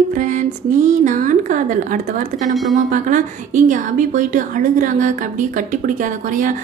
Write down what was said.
Friends, நீ நான் காதல் அடுத்த வாரத்துக்கான ப்ரோமோ பார்க்கலாம். இங்கே அபி போயிட்டு அழுகுறாங்க, அப்படியே கட்டி பிடிக்காத குறையா.